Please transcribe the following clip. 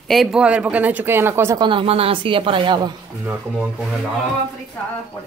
Ey, pues a ver, ¿por qué no se chuquean las cosas cuando las mandan así de para allá, va? No, como van congeladas. No, van frisadas por